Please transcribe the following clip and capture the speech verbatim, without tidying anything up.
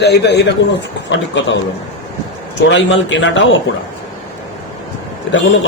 এটা এটা কোনো সঠিক কথা হলো না। চোরাই মাল কেনাটাও অপরাধ, এটা কোনো।